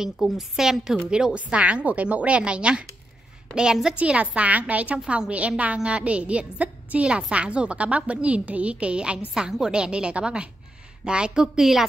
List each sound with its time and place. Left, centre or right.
0.4 s a woman's voice: centre
1.1 s a woman's voice: centre
4.0 s a woman's voice: right; by 11.8 s centre